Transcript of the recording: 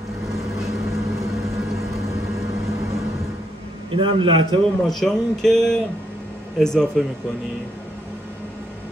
این هم latte و ماچامون که اضافه می‌کنیم.